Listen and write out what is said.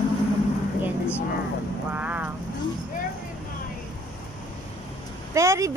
Yan na siya. Wow. Very,